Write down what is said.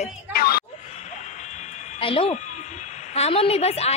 Hello, हाँ mummy बस।